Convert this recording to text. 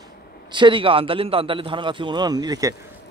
체리가 안 달린다 안 달린다 하는 것 같은 경우는 이렇게.